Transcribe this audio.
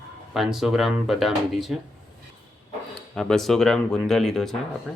500 ગ્રામ બદામ લીધી છે. આ 200 ગ્રામ ગુંદર લીધો છે આપણે.